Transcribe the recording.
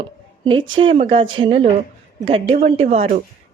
నిశ్చయముగా జనులు గడ్డి వంటి వారు.